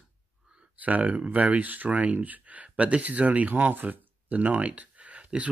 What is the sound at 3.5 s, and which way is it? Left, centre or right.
Speech, right.